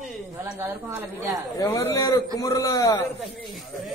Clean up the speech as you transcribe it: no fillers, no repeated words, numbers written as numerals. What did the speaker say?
చదువుకోవాలి బిడ్డ. ఎవరు లేరు కుమురుల.